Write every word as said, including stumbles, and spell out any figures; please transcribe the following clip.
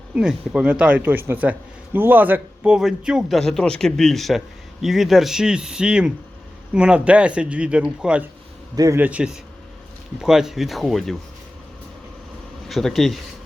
Не, не пам'ятаю точно це. Ну, влазить повен тюк, навіть трошки більше. І відер шість сім, можна десять відер упхать, дивлячись, упхать відходів. Так що такий.